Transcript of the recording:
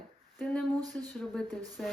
Ти не мусиш робити все.